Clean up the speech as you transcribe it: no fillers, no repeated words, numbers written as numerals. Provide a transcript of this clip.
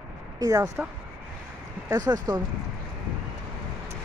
Y ya está. Eso es todo.